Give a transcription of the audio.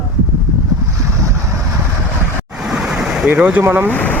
ఈరోజు మనం